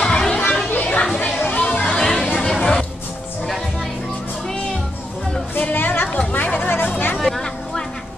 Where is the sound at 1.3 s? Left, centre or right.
Left.